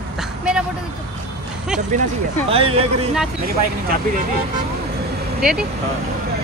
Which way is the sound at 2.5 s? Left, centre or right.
Centre.